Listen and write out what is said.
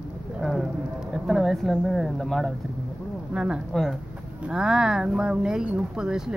எத்தனை வயசுலேருந்து இந்த மாடை வச்சுருக்கீங்க? நானா? நான் நெருங்கி 30 வயசுல.